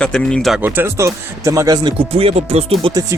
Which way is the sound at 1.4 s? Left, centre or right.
Right.